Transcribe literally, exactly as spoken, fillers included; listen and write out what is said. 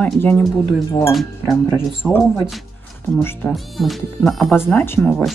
Я не буду его прям прорисовывать, потому что мы обозначим его.